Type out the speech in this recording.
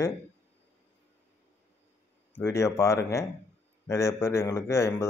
Video பாருங்கள். நிறைய பேர் எங்களுக்கு 50.